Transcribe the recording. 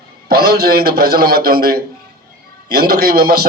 పనులు చేయండి ప్రజల మధ్య ఉండి. ఎందుకు ఈ విమర్శ?